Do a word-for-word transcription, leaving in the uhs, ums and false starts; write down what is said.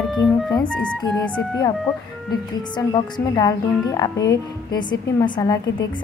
की हूँ फ्रेंड्स। इसकी रेसिपी आपको डिस्क्रिप्शन बॉक्स में डाल दूँगी, आप ये रेसिपी मसाला के देख सकते।